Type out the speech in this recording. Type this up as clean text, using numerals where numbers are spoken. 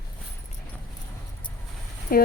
ఇగో.